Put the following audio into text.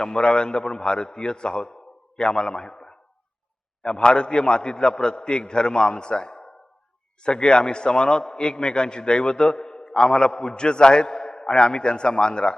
100व्यांदा पण भारतीयच आहोत हे आम्हाला माहीत आहे. या भारतीय मातीतला प्रत्येक धर्म आमचा आहे. सगळे आम्ही समान आहोत. एकमेकांची दैवतं आम्हाला पूज्यच आहेत आणि आम्ही त्यांचा मान राखतो.